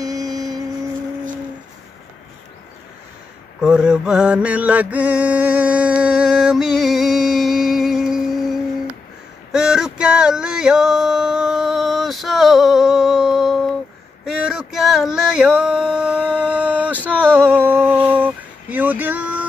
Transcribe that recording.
कुर्बान लगमी रुक्याल यो सो, रुक्याल यो सो, यो दिल।